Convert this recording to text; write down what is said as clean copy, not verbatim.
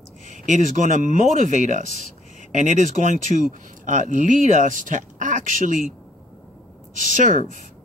It is going to motivate us, and it is going to lead us to actually serve.